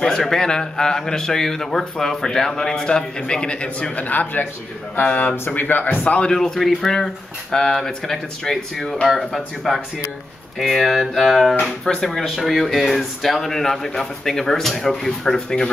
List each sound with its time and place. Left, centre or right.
0.0 s a man's voice: centre
3.9 s speech: left
6.2 s a man's voice: centre
11.1 s a man's voice: centre